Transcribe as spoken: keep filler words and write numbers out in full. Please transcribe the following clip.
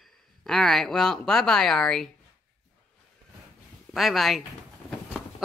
All right, well, bye-bye, Ari. Bye-bye.